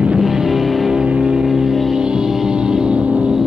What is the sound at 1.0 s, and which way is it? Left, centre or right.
Music, right.